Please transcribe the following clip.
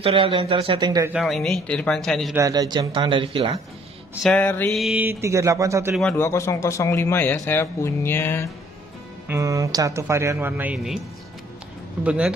Tutorial dan cara setting dari channel ini. Di depan saya ini sudah ada jam tangan dari Fila seri 38152005 ya. Saya punya satu varian warna ini. Sebenarnya.